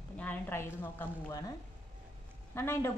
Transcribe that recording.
ഞാനും ട്രൈ ചെയ്ത് നോക്കാൻ പോവാണ്. നന്നായിട്ടുണ്ടോ?